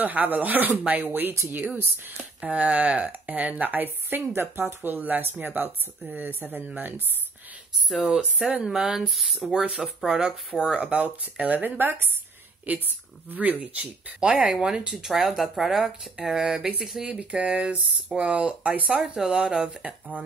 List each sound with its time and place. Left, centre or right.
0.0 s a woman's voice: right
2.4 s a woman's voice: right
4.3 s a woman's voice: right
7.9 s speech: centre
8.5 s speech: right
9.1 s speech: centre
9.5 s speech: right
10.7 s speech: right
11.8 s speech: right; by 20.0 s centre